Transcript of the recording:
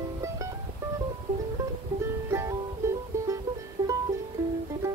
(no speech)